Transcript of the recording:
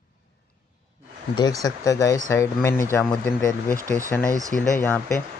देख सकते हैं गाइस, साइड में निजामुद्दीन रेलवे स्टेशन है, इसीलिए यहाँ पे।